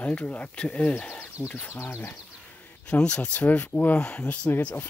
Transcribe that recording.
Alt oder aktuell? Gute Frage. Samstag 12 Uhr müssten wir jetzt offen.